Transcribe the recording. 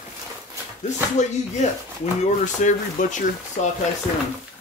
This is what you get when you order Savory Butcher Sockeye Salmon.